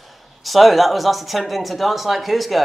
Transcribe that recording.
So that was us attempting to dance like Kuzco.